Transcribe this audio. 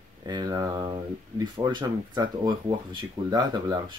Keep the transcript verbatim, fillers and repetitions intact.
אלא לפעול שם עם קצת אורך רוח ושיקול דעת, אבל.